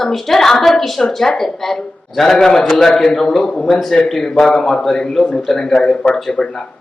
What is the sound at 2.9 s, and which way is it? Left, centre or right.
A man's voice, centre.